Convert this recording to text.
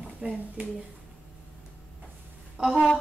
En tiedä. Oho.